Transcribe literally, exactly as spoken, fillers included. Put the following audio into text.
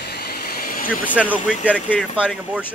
two percent of the week dedicated to fighting abortion.